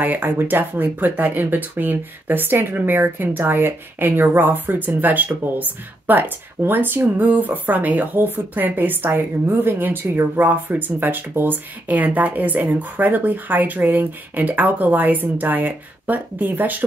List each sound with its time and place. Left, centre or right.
0.0 s speech: right